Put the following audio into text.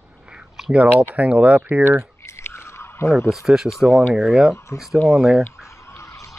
We got all tangled up here. I wonder if this fish is still on here. Yep, he's still on there.